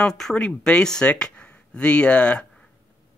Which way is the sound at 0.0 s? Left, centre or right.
Centre.